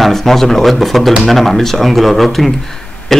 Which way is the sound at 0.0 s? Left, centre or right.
Centre.